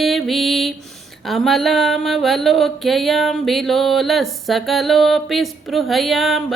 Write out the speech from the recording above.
దేవి అమలామవలోక్య యాం విలోలः సకలోऽపి స్పృహయాం.